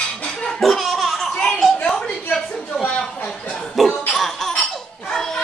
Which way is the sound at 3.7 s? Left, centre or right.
Centre.